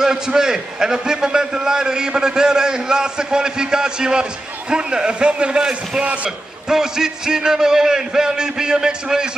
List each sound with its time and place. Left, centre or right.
0.0 s a man's voice: centre
6.7 s a man's voice: centre